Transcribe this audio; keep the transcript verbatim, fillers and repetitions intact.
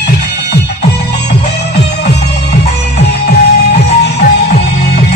(no speech)